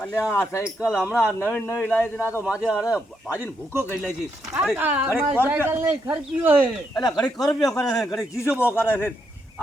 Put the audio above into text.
અલ્યા, આ સાયકલ હમણાં નવી નવી લાવી છે ને આ તો માથે અરે ભાજીને ભૂકો કરી લે છે. ઘડીક સાયકલ નહીં, ખરપીઓ હે. એટલે ઘડીક કરપ્યો કરે છે, ઘડીક જીસો બો કરે છે.